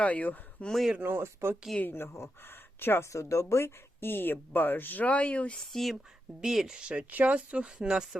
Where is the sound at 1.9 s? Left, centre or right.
Left.